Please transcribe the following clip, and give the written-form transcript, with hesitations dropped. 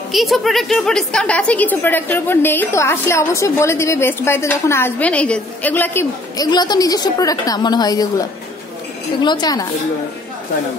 কিছু প্রোডাক্টের উপর ডিসকাউন্ট আছে, কিছু প্রোডাক্টের উপর নেই। তো আসলে অবশ্যই বলে দিবে বেস্ট বাইতে যখন আসবেন। এই যে এগুলা কি, এগুলো তো নিজস্ব প্রোডাক্ট না মনে হয়, যেগুলো এগুলো চায় না। চায়না।